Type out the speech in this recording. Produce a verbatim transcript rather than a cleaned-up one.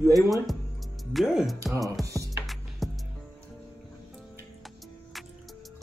You ate one? Yeah. Oh, shit.